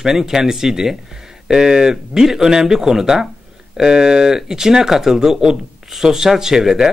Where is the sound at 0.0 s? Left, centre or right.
Centre.